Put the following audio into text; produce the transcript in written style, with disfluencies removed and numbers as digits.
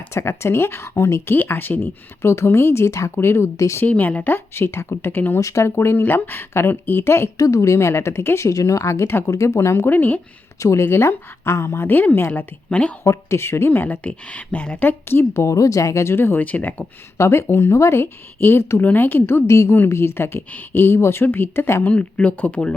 বাচ্চা কাচ্চা নিয়ে অনেকেই আসেনি। প্রথমেই যে ঠাকুরের উদ্দেশ্যে এই মেলাটা, সেই ঠাকুরটাকে নমস্কার করে নিলাম, কারণ এটা একটু দূরে মেলাটা থেকে, সেই জন্য আগে ঠাকুরকে প্রণাম করে নিয়ে চলে গেলাম আমাদের মেলাতে, মানে হট্টেশ্বরী মেলাতে। মেলাটা কি বড় জায়গা জুড়ে হয়েছে দেখো। তবে অন্যবারে এর তুলনায় কিন্তু দ্বিগুণ ভিড় থাকে। এই বছর ভিড়টা তেমন লক্ষ্য পড়লো।